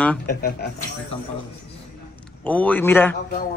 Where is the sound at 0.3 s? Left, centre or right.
Left.